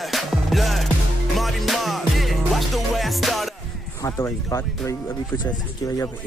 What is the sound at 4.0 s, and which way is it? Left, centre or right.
Speech, centre.